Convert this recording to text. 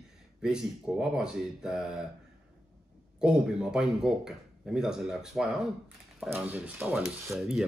Vesikuvabasid kohupiimapannkooke. Ja mida selle jaoks vaja on? Vaja on sellist tavalist viie.